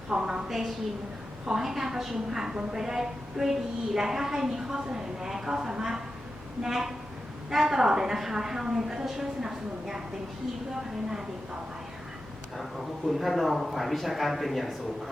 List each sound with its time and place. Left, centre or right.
0.1 s a woman's voice: right
0.4 s a man's voice: centre
13.1 s a man's voice: centre